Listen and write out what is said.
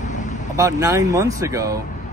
About 9 months ago,